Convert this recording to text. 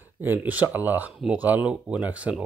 Insha Allah muuqaalo wanaagsan.